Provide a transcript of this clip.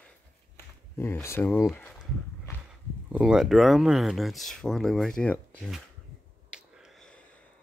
Yeah, so all that drama, and it's finally worked out. Yeah.